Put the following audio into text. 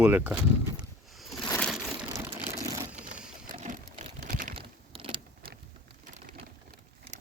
Вулика.